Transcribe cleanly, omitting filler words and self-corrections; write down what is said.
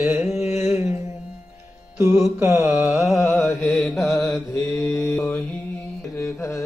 तू काहे न धीर।